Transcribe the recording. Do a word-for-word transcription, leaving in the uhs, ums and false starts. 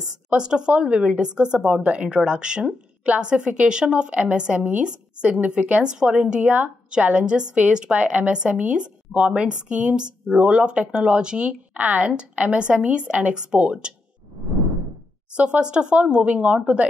First of all, we will discuss about the introduction, classification of M S M Es, significance for India, challenges faced by M S M Es, government schemes, role of technology, and M S M Es and export. So first of all, moving on to the